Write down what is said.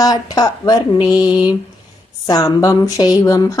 ठ वर्णे साम्बं शैवं।